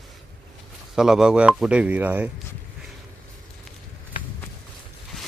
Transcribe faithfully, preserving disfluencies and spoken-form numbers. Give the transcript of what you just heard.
चला बघूया कुठे विहीर आहे.